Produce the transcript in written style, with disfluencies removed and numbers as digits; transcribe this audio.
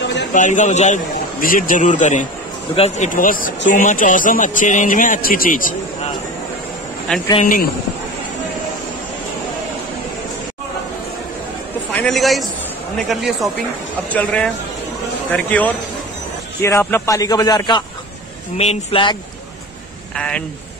पालिका बाजार विजिट जरूर करें because it was too much awesome. अच्छे रेंज में अच्छी चीज एंड ट्रेंडिंग। तो फाइनली गाइस हमने कर लिया शॉपिंग, अब चल रहे हैं घर की ओर। ये रहा अपना पालिका बाजार का main flag and.